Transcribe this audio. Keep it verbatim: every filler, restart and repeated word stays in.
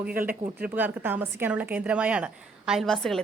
രോഗികളുടെ കൂട്ടിരിപ്പുകാർക്ക് താമസിക്കാനുള്ള കേന്ദ്രമായാണ് അയൽവാസികളെ.